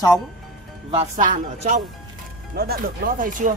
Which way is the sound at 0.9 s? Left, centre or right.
Right.